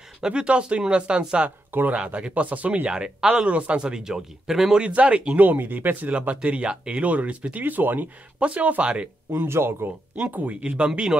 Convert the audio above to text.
ma piuttosto in una stanza colorata che possa assomigliare alla loro stanza dei giochi. Per memorizzare i nomi dei pezzi della batteria e i loro rispettivi suoni, possiamo fare un gioco in cui il bambino